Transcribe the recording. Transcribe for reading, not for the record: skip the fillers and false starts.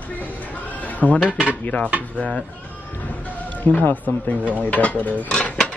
I wonder if you could eat off of that. You know how some things are only decorative.